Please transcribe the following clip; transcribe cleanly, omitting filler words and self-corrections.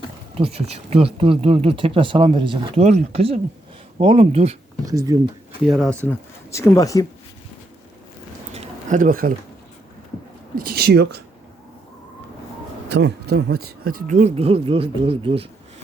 Dur çocuğum, dur dur dur dur, tekrar salam vereceğim. Dur kızım. Oğlum dur. Kız diyorum hıyarasına. Çıkın bakayım. Hadi bakalım. İki kişi yok. Tamam tamam, hadi. Hadi dur dur dur dur dur.